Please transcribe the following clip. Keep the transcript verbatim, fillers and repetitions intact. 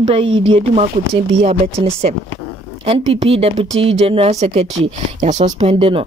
Bɛyi deɛ edi mu akoten bi a bɛtene sɛ N P P Deputy General Secretary yɛasuspend no.